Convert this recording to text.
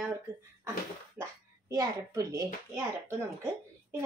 അവർക്ക് ഈ അരപ്പില്ലേ, ഈ അരപ്പ് നമുക്ക്.